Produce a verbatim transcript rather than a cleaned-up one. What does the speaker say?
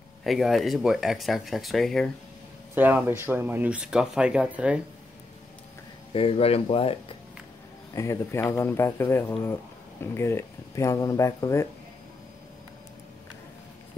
Hey guys, it's your boy X X X right here. Today I'm gonna be showing you my new scuff I got today. Here's red and black. And here the panels on the back of it. Hold up, let me get it. Panels on the back of it.